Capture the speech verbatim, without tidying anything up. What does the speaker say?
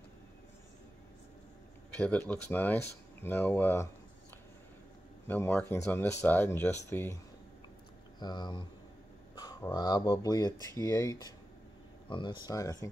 Pivot looks nice. No, uh, no markings on this side, and just the um, probably a T eight on this side. I think.